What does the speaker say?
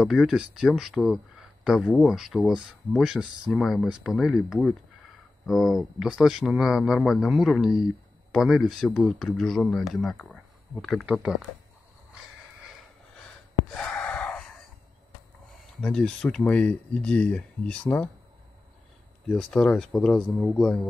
Добьетесь тем, что у вас мощность, снимаемая с панелей, будет достаточно на нормальном уровне, и панели все будут приближенно одинаковые. Вот как-то так. Надеюсь, суть моей идеи ясна. Я стараюсь под разными углами.